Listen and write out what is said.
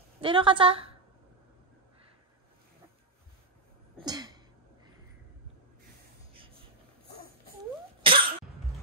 내려가자.